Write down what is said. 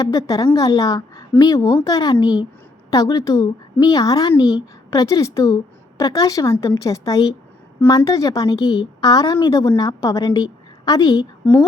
శబ్ద తరంగాల్లా మీ ఓంకారాన్ని తగులుతూ మీ ఆరాన్ని ప్రచురిస్తూ ప్రకాశవంతం చేస్తాయి. మంత్రజపానికి ఆరా మీద ఉన్న పవరండి. అది.